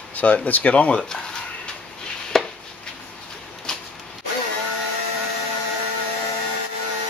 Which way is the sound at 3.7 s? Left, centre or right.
Centre.